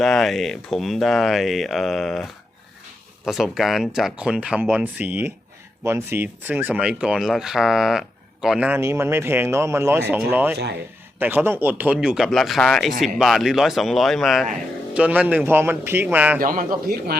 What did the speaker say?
ผมได้ ประสบการณ์จากคนทำบอนสี บอนสีซึ่งสมัยก่อนราคาก่อนหน้านี้มันไม่แพงเนาะมัน100 200 ใช่ แต่เขาต้องอดทนอยู่กับราคาไอ้10 บาทหรือ100 200มา ใช่ จนวันหนึ่งพอมันพีคมา เดี๋ยวมันก็พลิกมา